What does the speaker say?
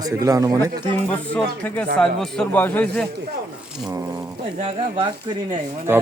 এগুলো আনুমানিক? 3 বছর থেকে 4 বছর বয়স হয়েছে। ও। তো।